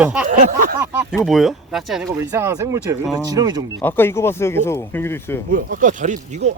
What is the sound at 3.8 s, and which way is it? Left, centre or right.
Speech, centre.